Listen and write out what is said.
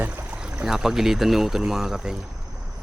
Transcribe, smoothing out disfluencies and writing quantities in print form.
Pinapagilitan ni Utol, mga kapengyo.